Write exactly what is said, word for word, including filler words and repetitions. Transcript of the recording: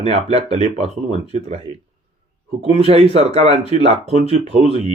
आणि आपल्या कलेपासून वंचित राहील. हुकुमशाही सरकारांची लाखोंची फौजही.